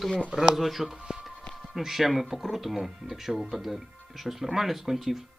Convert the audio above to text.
Тому разочок. Ну, ще ми покрутимо, якщо випаде щось нормальне з контів.